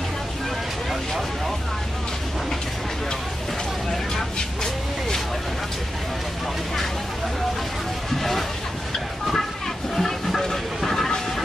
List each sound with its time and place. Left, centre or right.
8.2 s vehicle: centre
9.9 s vehicle: centre